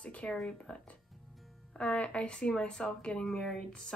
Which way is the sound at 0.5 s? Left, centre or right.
Left.